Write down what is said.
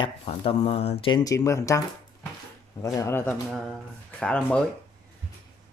Khoảng tầm trên 90%, có thể nói là tầm khá là mới.